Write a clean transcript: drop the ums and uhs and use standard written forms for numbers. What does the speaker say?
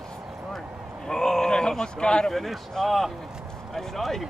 Oh, And I almost got him. Finish. I saw you.